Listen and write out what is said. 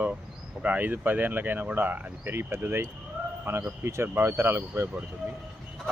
ఒక 5-10 ఏళ్ళకైనా కూడా అది పెరిగి పెద్దదై మనకు ఫ్యూచర్ భావితరాలకు ఉపయోగపడుతుంది.